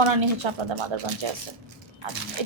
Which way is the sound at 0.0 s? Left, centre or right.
Right.